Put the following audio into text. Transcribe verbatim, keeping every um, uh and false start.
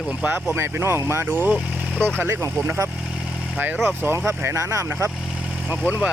ผมป้าพ่อแม่พี่น้องมาดูรถคันเล็กของผมนะครับ ไถรอบสองครับไถนาน้ำนะครับ บางคนว่า